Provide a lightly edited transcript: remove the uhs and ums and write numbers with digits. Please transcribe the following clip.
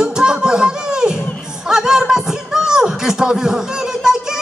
A ver, masito. ¿Qué está vida?